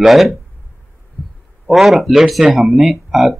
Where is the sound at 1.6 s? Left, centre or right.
Centre.